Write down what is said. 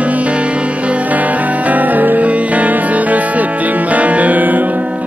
Is intercepting my mail.